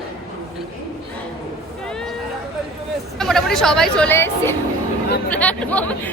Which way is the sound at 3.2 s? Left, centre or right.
Centre.